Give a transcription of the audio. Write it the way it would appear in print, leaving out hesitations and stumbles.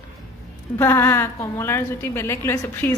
বা কমলাৰ জুতি বেলেগ লৈছে ফ্ৰিজ।